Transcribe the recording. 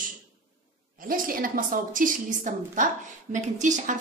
علاش؟ لأنك ما صوبتيش الليستة من الدار، ما كنتيش عارف.